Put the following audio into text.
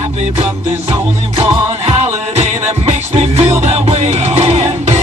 Happy, but there's only one holiday that makes me feel that way.